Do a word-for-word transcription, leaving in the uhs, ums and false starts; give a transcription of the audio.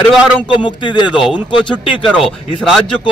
परिवारों को मुक्ति दे दो, उनको छुट्टी करो, इस राज्य को।